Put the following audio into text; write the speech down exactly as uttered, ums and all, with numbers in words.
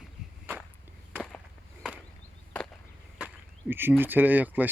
Üçüncü tele yaklaş.